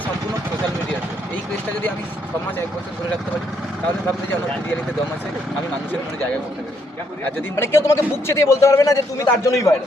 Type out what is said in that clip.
সম্পূর্ণ সোশ্যাল মিডিয়ার। এই ক্রেজটা যদি আমি 6 মাস 1 বছর ধরে রাখতে পারি, তাহলে ভাববে যে আমার রিয়ালিতে দম আছে, আমি মানুষের মনে জায়গা করতে পারি। আর যদি মানে কেউ তোমাকে বুক চেতিয়ে বলতে পারবে না যে তুমি তার জন্যই ভাইরাল।